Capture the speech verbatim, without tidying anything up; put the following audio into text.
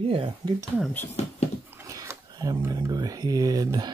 Yeah, good times. I'm gonna go ahead.